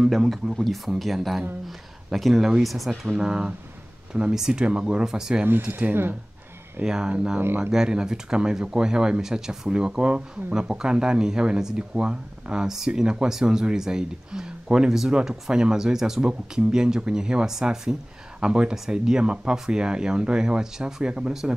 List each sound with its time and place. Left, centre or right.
0.1 s speech: centre
3.1 s speech: centre
5.4 s speech: right
6.8 s speech: centre